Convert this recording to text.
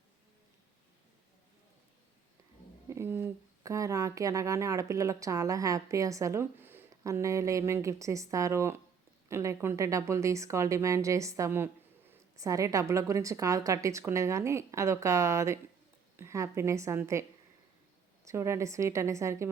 ఇంకా రాఖీ అనగానే ఆడపిల్లలకు చాలా హ్యాపీ అసలు. అన్నయ్యలు ఏమేమి గిఫ్ట్స్ ఇస్తారో, లేకుంటే డబ్బులు తీసుకోవాలి డిమాండ్ చేస్తాము. సరే డబ్బుల గురించి కాదు కట్టించుకునేది, కానీ అదొక అది హ్యాపీనెస్ అంతే. చూడండి స్వీట్ అనేసరికి.